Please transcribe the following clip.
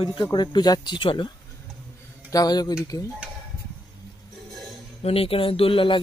ওইদিকে করে একটু যাচ্ছি, চলো যাওয়া যাক ওইদিকে। মানে এখানে দোলনা লাগিয়ে।